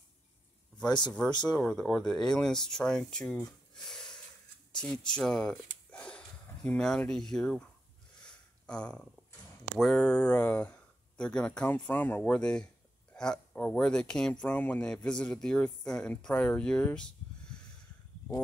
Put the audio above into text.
Vice versa, or the aliens trying to teach humanity here where they're going to come from, or where they came from when they visited the earth in prior years.